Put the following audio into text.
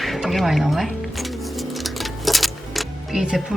되게 많이 나오네. 이 제품.